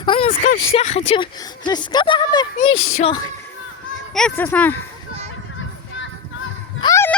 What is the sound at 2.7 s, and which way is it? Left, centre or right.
Speech, left.